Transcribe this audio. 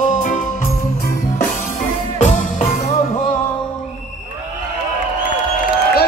Come home.